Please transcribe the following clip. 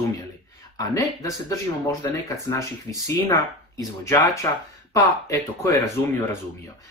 A ne da se držimo možda nekad s naših visina, izvođača, pa eto, ko je razumio, razumio.